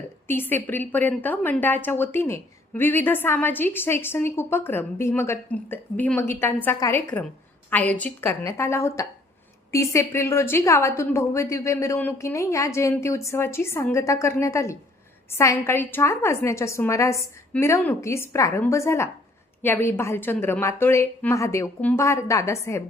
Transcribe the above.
30 एप्रिलपर्यंत मंडळाच्या वतीने विविध सामाजिक, शैक्षणिक उपक्रम, भीमगीतांचा कार्यक्रम आयोजित करण्यात आला होता. 30 एप्रिल रोजी गावातून भव्य दिव्य मिरवणुकीने या जयंती उत्सवाची सांगता करण्यात आली. सायंकाळी 4 वाजण्याच्या सुमारास मिरवणुकीस प्रारंभ झाला. यावेळी भालचंद्र मातोळे, महादेव कुंभार, दादासाहेब.